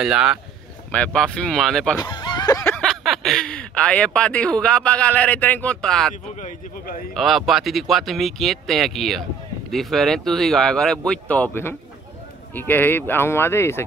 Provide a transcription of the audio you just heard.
Lá, mas é pra filmar, né? Aí é pra divulgar, pra galera entrar em contato. Divulga aí, divulga aí. Ó, a partir de 4.500 tem aqui, ó. Diferente dos iguais. Agora é boi top, viu? E quer ver arrumado é esse aqui.